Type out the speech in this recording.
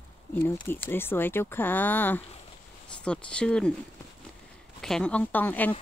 อิโนกิสวยๆเจ้าค่ะ สดชื่น แข็งอองตองแอง